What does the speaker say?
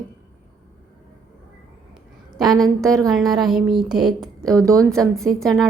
त्यानंतर घालणार आहे मी इथे 2 चमचे चणा.